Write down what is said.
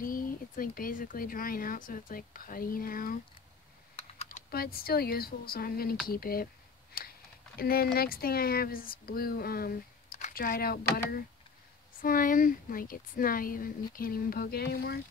It's like basically drying out, so it's like putty now. But it's still useful, so I'm gonna keep it. And then next thing I have is this blue dried out butter slime. Like, it's not even, you can't even poke it anymore.